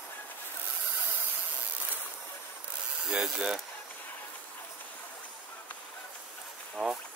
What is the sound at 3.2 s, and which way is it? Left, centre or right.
Ratchet, centre.